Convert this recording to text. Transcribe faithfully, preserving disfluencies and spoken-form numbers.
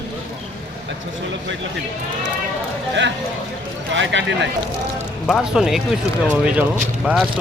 આ છસો લખો એટલે લખી લો. હે, કાંઈ કાઢી નાખ. બારસો ને એકવીસ રૂપિયામાં વેચાણું, બારસો.